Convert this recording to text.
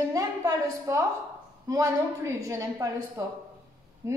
N'aime pas le sport. Moi non plus, je n'aime pas le sport.